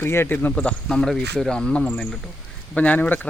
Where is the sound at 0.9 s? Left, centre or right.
Centre.